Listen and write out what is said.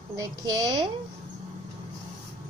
देखिए।